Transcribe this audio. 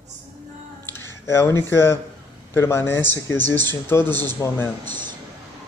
É a única permanência que existe em todos os momentos.